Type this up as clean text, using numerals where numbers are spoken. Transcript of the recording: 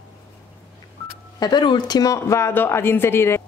E per ultimo vado ad inserire.